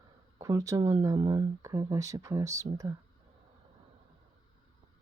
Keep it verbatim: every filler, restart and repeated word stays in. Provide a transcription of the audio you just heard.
골조만 남은 그것이 보였습니다.